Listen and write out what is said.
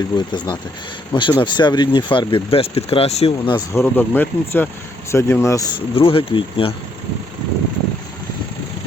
Будете знати. Машина вся в рідній фарбі, без підкрасів. У нас Городок Митниця. Сьогодні у нас 2 квітня.